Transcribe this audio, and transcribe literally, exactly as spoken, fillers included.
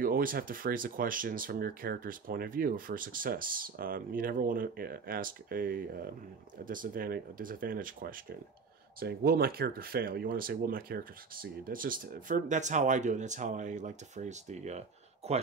You always have to phrase the questions from your character's point of view for success. Um, you never want to ask a, um, a disadvantage, a disadvantage question, saying, will my character fail? You want to say, will my character succeed? That's just, for, that's how I do it. That's how I like to phrase the uh, question.